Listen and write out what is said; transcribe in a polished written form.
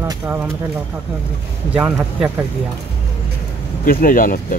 साहब हमारे लड़का का जान हत्या कर दिया। किसने जान हत्या?